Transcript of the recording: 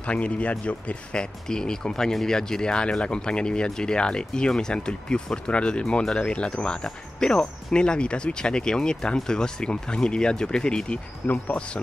Compagni di viaggio perfetti, il compagno di viaggio ideale o la compagna di viaggio ideale. Io mi sento il più fortunato del mondo ad averla trovata, però nella vita succede che ogni tanto i vostri compagni di viaggio preferiti non possono.